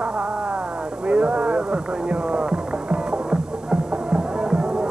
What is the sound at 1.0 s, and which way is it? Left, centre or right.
Music, right.